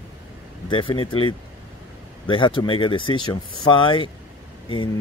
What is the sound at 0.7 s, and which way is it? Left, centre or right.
Speech, left.